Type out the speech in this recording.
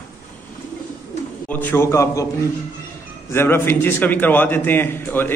बहुत शौक आपको अपनी ज़ेबरा फिंचेस का भी करवा देते हैं और।